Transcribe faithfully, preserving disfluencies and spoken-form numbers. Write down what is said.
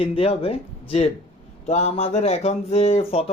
হিন্দি হবে জেব। তো আমাদের এখন যে প্রথম।